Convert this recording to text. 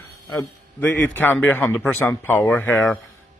It can be 100% power here.